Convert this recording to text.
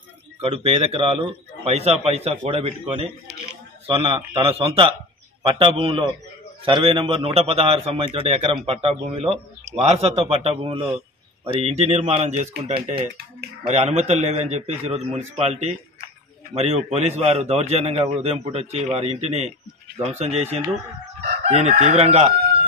కడు పేదకరాలు పైసా పైసా కూడబెట్టుకొని తన సొంత పట్టా భూమిలో సర్వే నెంబర్ 116 సంబంధించిన ఎకరం పట్టా భూమిలో వారసత్వ పట్టా భూమిలో మరి ఇంటి నిర్మాణం చేసుకుంటుంటే మరి అనుమతులు లేవని చెప్పేసి ఈరోజు మున్సిపాలిటీ మరియు పోలీసు వారు దౌర్జన్యంగా ఉదయం పూట వచ్చి వారి ఇంటిని ధ్వంసం చేసిండ్రు. దీన్ని తీవ్రంగా